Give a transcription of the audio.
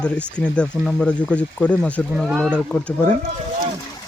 স্ক্রিনে দেওয়া ফোন নাম্বারে যোগাযোগ করে মাছের পোনাগুলো অর্ডার করতে পারেন।